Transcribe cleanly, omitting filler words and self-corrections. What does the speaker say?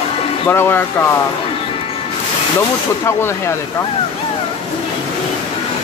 뭐라고 할까, 너무 좋다고는 해야 될까?